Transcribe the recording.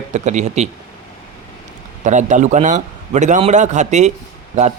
વ્યક્ત કરી હતી. થરાદ તાલુકાના વડગામડા ખાતે રાત.